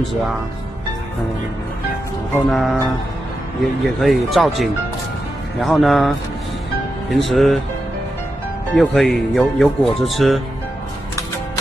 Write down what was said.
子啊，然后呢，也可以造景，然后呢，平时又可以有果子吃。